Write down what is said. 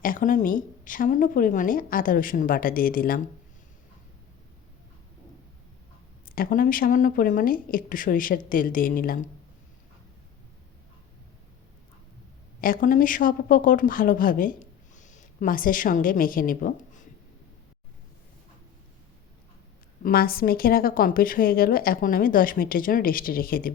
এখন আমি সামান্য পরিমাণে আদা রসুন বাটা দিয়ে দিলাম। এখন আমি সামান্য পরিমাণে একটু সরিষার তেল দিয়ে নিলাম। এখন আমি সব উপকরণ ভালোভাবে মাছের সঙ্গে মেখে নেব। মাছ মেখে রাখা কমপ্লিট হয়ে গেল। এখন আমি 10 মিনিটের জন্য রেস্টে রেখে দেব।